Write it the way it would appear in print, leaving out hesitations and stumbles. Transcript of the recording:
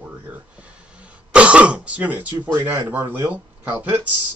Order here. Excuse me, 249 to Marvin Leal, Kyle Pitts,